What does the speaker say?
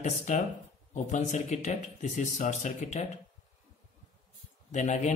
Stub open circuited, this is short circuited. Then again